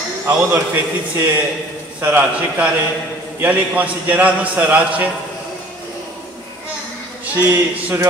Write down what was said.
A unor fetițe sărace, care ea le considera nu sărace și.